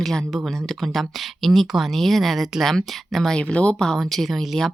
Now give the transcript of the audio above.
அன்பு உணர்ந்து கொண்டான். இன்னைக்கும் அநேக நேரத்துல நம்ம எவ்வளவோ பாவம் செய்றோம் இல்லையா?